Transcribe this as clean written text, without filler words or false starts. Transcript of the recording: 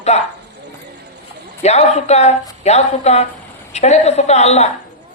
ಸುಖ. ಯಾವ ಸುಖ? ಯಾವ ಸುಖ? ಕ್ಷಣಿಕ ಸುಖ ಅಲ್ಲ.